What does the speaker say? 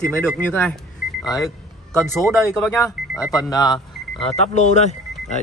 Thì mới được như thế này. Đấy, cần số đây các bác nhá. Đấy, phần tắp lô đây. Đấy,